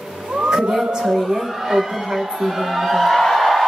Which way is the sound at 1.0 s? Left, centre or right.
Centre.